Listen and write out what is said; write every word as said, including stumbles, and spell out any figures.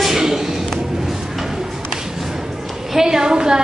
Hello guys.